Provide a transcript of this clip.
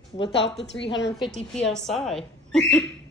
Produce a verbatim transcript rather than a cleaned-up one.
Without the three hundred fifty P S I.